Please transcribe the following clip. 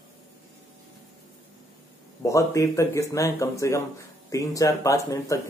बहुत देर तक घिसना है, कम से कम 3, 4, 5 मिनट तक।